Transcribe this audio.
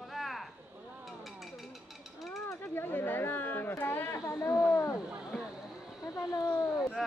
啊，这条也来了，来吃饭喽，拜拜喽。